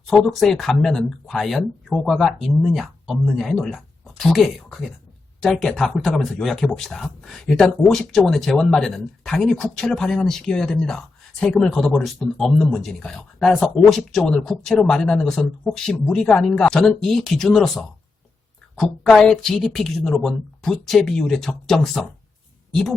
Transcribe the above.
소득세의 감면은 과연 효과가 있느냐 없느냐의 논란. 두 개예요, 크게는. 짧게 다 훑어가면서 요약해 봅시다. 일단 50조 원의 재원 마련은 당연히 국채를 발행하는 시기여야 됩니다. 세금을 걷어버릴 수는 없는 문제니까요. 따라서 50조 원을 국채로 마련하는 것은 혹시 무리가 아닌가? 저는 이 기준으로서 국가의 GDP 기준으로 본 부채 비율의 적정성, 이 부분.